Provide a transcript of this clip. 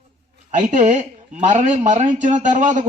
అయితే మరణించిన తర్వాత.